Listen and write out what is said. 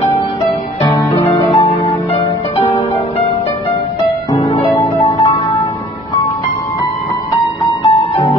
(no speech)